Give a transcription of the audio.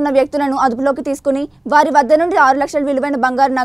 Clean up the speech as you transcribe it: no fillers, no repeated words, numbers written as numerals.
వ్యక్తులను అదుపులోకి తీసుకుని వారి వద్ద నుండి 6 లక్షల విలువైన బంగారు.